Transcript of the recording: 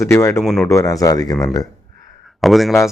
പോസിറ്റീവായിട്ട് മുന്നോട്ട് വരാൻ സാധിക്കുന്നുണ്ട്. അപ്പോൾ നിങ്ങൾ ആ